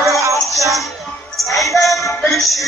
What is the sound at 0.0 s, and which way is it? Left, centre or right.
Music, right.